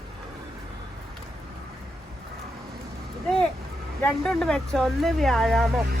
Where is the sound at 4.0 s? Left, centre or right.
Centre.